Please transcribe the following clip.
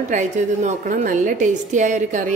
Try ചെയ്ത് നോക്കണം. നല്ല ടേസ്റ്റിയായ ഒരു കറി.